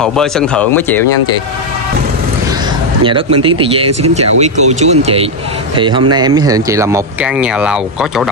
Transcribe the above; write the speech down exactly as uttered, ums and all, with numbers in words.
Hồ bơi sân thượng mới chịu nha anh chị. Nhà đất Minh Tiến Tiền Giang xin kính chào quý cô chú anh chị. Thì hôm nay em giới thiệu anh chị là một căn nhà lầu có chỗ.